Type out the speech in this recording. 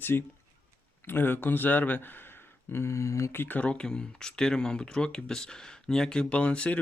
Ці консерви, ну, кілька років, 4, мабуть, роки, без ніяких балансирів.